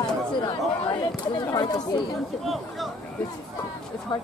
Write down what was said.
Sit up, right? It's hard to see. It's hard.